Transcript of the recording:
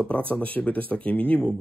Praca na siebie to jest takie minimum.